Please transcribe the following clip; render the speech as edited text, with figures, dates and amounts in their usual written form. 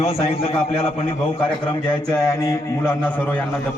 जेव्हा सांगितलं का आपल्याला पंडित भाऊ कार्यक्रम घ्यायचा आहे आणि मुलांना सर्व यांना.